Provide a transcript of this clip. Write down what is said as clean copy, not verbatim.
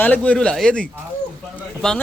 കാലക്ക് വരൂല ഏത്. അപ്പം.